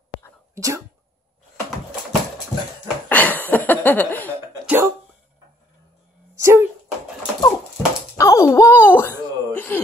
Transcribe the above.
Jump. Jump. Sorry. Oh. Oh, whoa.